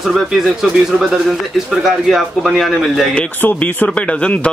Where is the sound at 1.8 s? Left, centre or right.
Centre.